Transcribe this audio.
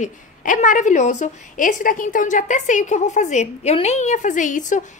É maravilhoso. Esse daqui, então, já até sei o que eu vou fazer. Eu nem ia fazer isso.